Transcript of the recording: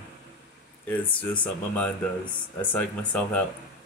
It's just something my mind does. I psych myself out.